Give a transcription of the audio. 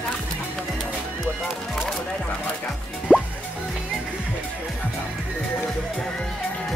390